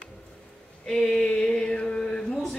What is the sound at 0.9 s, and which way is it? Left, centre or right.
A woman's voice, centre.